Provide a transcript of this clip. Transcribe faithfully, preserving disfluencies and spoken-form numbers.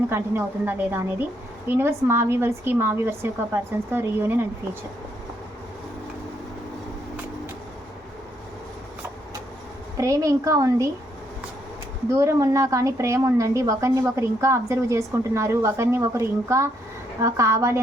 Continue అవుతుందా లేదా అనేది. యూనివర్స్ మా వ్యూవర్స్కి, మా వ్యూవర్స్ యొక్క పర్సన్స్తో reunion and future. ప్రేమ ఇంకా ఉంది, దూరం ఉన్నా కానీ ప్రేమ ఉందండి. ఒకరిని ఒకరు ఇంకా అబ్జర్వ్ చేసుకుంటున్నారు, ఒకరిని ఒకరు ఇంకా కావాలి.